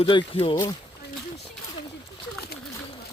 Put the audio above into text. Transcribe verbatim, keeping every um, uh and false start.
모자이크요. 아, 요즘 신고 정신 출출하신 분들이.